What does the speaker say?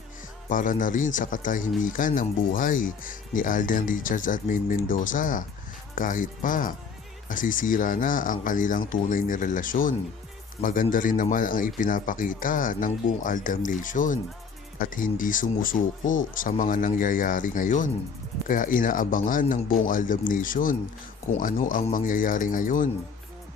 Para na rin sa katahimikan ng buhay ni Alden Richards at Maine Mendoza kahit pa nasisira na ang kanilang tunay na relasyon. Maganda rin naman ang ipinapakita ng buong AlDub Nation at hindi sumusuko sa mga nangyayari ngayon. Kaya inaabangan ng buong AlDub Nation kung ano ang mangyayari ngayon.